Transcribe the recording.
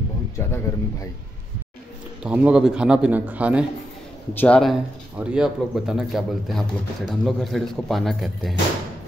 बहुत ज़्यादा गर्मी भाई। तो हम लोग अभी खाना पीना खाने जा रहे हैं। और ये आप लोग बताना क्या बोलते हैं आप लोग के साइड, हम लोग घर साइड इसको पाना कहते हैं।